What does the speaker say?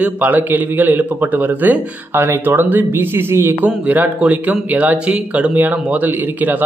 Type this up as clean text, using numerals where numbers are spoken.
பல கேள்விகள் எழுப்பப்பட்டு வருது. அதனைத் தொடர்ந்து பிசிசிஐக்கும் விராட் கோலிக்கும் ஏதாச்சும் கடுமையான மோதல் இருக்கிறதா?